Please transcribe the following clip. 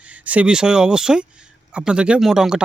সে বিষয়ে অবশ্যই আপনাদেরকে মোটা অঙ্কের।